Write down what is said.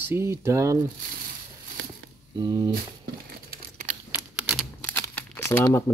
Dan selamat.